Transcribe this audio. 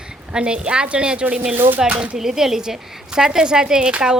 અને આ ચણિયાચોળી મેં લો ગાર્ડનથી લીધેલી છે. સાથે સાથે એક આવો.